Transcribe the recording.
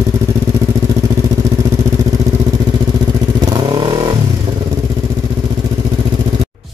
(no speech)